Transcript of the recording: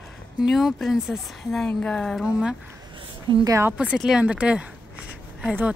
New princess இதான் எங்கள் room. இங்கே ஆப்போசிட்லேயே வந்துட்டு ஏதோ.